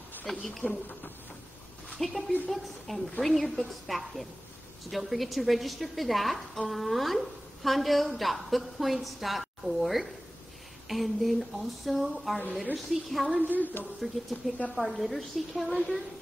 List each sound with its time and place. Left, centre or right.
0.3 s a woman's voice: centre
2.0 s a woman's voice: centre
13.5 s speech: left
14.0 s a woman's voice: centre